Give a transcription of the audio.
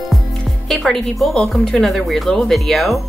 Hey party people, welcome to another weird little video.